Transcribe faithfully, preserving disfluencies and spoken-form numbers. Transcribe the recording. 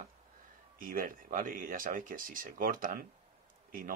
y verde, ¿vale? Y ya sabéis que si se cortan y no